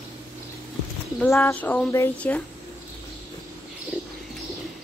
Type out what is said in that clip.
Blaas al een beetje.